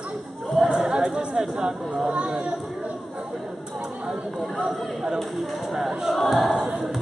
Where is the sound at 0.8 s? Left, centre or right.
Centre.